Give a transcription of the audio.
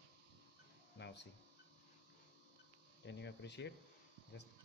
Now see, can you appreciate? Just.